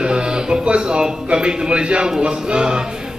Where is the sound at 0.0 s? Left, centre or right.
Right.